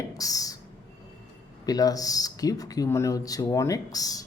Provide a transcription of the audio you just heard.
X plus cube, cube মানে হচ্ছে 1x।